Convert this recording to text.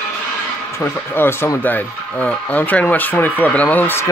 24. Oh, someone died. I'm trying to watch 24, but I'm almost